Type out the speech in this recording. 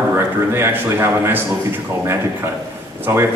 Director, and they actually have a nice little feature called Magic Cut. So all we have to